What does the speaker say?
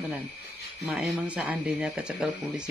Tenan. Mak emang seandainya kecekel polisi.